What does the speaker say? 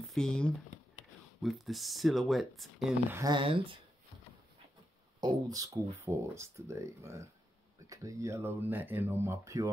Theme with the Silhouette in hand. Old school fours today, man. Look at the yellow netting on my Pure.